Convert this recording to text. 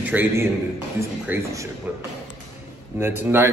Tradie and do some crazy shit, bro. And then tonight,